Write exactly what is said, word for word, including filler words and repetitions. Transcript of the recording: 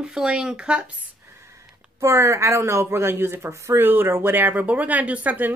Fling cups for, I don't know if we're gonna use it for fruit or whatever, but we're gonna do something,